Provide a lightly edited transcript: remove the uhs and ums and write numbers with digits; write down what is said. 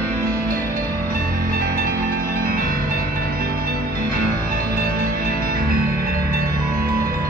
(no speech)